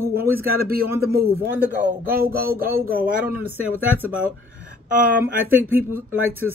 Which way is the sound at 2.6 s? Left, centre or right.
Centre.